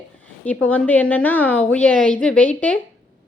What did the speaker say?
இப்போ வந்து என்னென்னா இது வெயிட்டு.